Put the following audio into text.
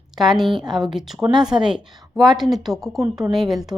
కానీ అవి గిచ్చుకున్నా సరే వాటిని తొక్కుకుంటూనే వెళ్తూ.